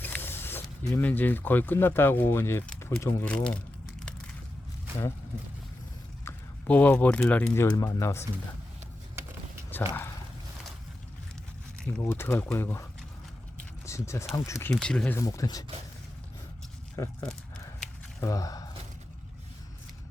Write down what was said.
이러면 이제 거의 끝났다고 이제 볼 정도로, 예? 뽑아버릴 날이 이제 얼마 안 남았습니다. 자, 이거 어떡할 거야 이거. 진짜 상추 김치를 해서 먹든지. 와.